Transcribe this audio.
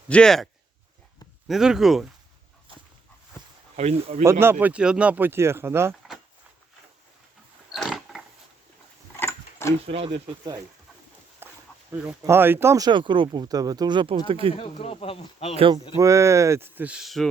Джек! Не дуркуй. А він радий. Одна потеха, да? Він ж радий, що цей. А, і там ще окропу в тебе, то вже по такий. Капець, ти що?